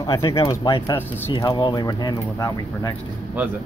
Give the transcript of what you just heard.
I think that was my test to see how well they would handle without me for next year. Was it?